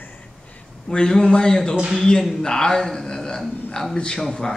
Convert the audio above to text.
为什么满月头毕业？那不清楚。